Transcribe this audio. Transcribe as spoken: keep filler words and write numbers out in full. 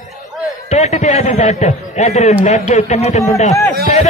ٹٹ پیا جی وٹ، ادھروں لگ گئے کمی تے منڈا۔